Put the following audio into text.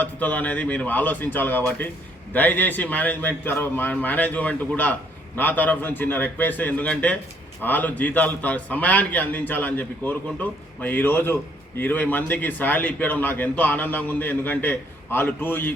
బతుకుతుంది అనేది మీరు ఆలోచించాలి. కాబట్టి దయచేసి మేనేజ్మెంట్ కూడా నా తరఫు నుంచి చిన్న రిక్వెస్ట్, ఎందుకంటే వాళ్ళు జీతాలు సమయానికి అందించాలని చెప్పి కోరుకుంటూ మరి ఈరోజు 20 మందికి శాలరీ ఇప్పించడం నాకు ఎంతో ఆనందంగా ఉంది. ఎందుకంటే వాళ్ళు 2